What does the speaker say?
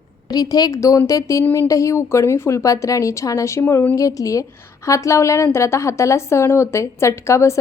तर इथे एक 2 ते 3 मिनटं ही उकड मी फुलपात्राने छान अशी मळून घेतली आहे. हात लावल्यानंतर आता हाताला सहन होतंय, चटका बसत.